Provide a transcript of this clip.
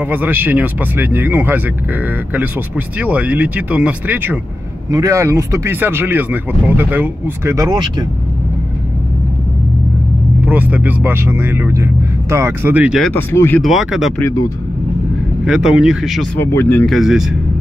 По возвращению с последней, ну, газик колесо спустило, и летит он навстречу. Ну, реально, ну, 150 железных вот по вот этой узкой дорожке. Просто безбашенные люди. Так, смотрите, а это слуги 2, когда придут. Это у них еще свободненько здесь.